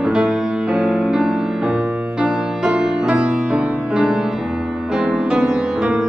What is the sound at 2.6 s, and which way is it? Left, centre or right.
Music, centre.